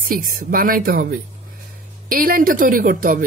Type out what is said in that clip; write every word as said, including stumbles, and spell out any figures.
Six বানাইতে হবে, এই লাইনটা তৈরি করতে হবে।